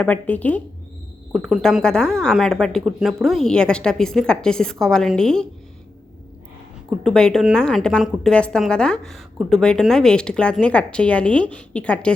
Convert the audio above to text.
మెడపట్టీకి కుట్టుకుంటాం కదా, ఆ మెడపట్టి కుట్టినప్పుడు ఈ ఎక్స్ట్రా పీస్ని కట్ చేసేసుకోవాలండి. కుట్టు బయట ఉన్న, అంటే మనం కుట్టు వేస్తాం కదా, కుట్టు బయట ఉన్న వేస్ట్ క్లాత్ని కట్ చేయాలి. ఈ కట్.